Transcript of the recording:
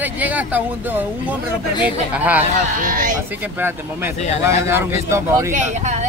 Llega hasta un hombre lo permite. Ajá. Así que espérate un momento, te voy a dar un stop ahorita.